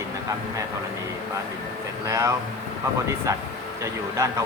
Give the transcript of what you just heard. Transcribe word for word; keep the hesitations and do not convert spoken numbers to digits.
นะครับแม่ธรณีฟ้าดินเสร็จแล้วพระโพธิสัตว์จะอยู่ด้านตะ